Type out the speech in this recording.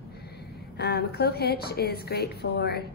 A clove hitch is great for